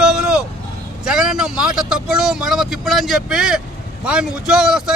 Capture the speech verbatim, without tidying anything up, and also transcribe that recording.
ఉద్యోగులు జగనన్న మాట తప్పుడు, మడమ తిప్పడని చెప్పి మా ఉద్యోగాలు వస్తాయి.